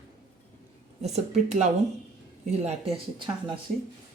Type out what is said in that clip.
असं पीठ लावून ही लाटी अशी छान अशी.